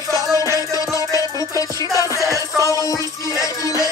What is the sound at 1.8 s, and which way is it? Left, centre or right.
Music, right.